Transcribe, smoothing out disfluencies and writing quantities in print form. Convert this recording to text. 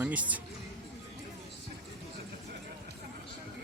На місці.